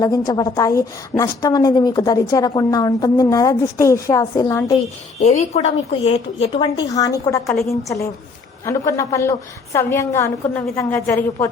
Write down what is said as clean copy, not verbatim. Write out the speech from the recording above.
తొలగించబడతాయి. నష్టం అనేది మీకు దరిచేరకుండా ఉంటుంది. నరదిష్టి, ఈర్ష్యాసి ఇలాంటివి ఏవి కూడా మీకు ఎటువంటి హాని కూడా కలిగించలేవు. అనుకున్న పనులు సవ్యంగా అనుకున్న విధంగా జరిగిపోతాయి.